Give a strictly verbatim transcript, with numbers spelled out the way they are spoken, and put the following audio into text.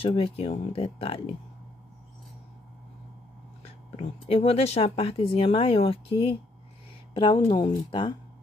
Deixa eu ver aqui um detalhe. Pronto. Eu vou deixar a partezinha maior aqui pra o nome, tá?